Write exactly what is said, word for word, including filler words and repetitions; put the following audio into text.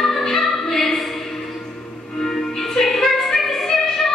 The palace. It's my first big decision.